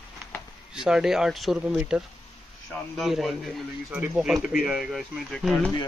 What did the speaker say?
850 रुपये मीटर शानदार क्वालिटी मिलेंगी सारी। प्रिंट भी आएगा इसमें, जैकार्ड भी।